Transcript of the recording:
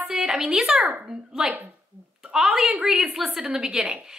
acid. I mean, these are like all the ingredients listed in the beginning.